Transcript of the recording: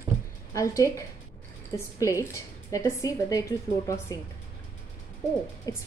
I'll take this plate. Let us see whether it will float or sink. Oh, it's